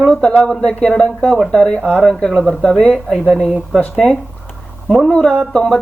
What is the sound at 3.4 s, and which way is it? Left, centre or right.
Speech, centre.